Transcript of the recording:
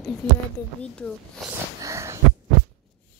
Another video.